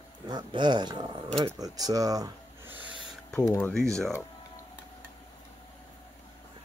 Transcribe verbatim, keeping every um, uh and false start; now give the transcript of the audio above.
Not bad. All right, let's uh, pull one of these out.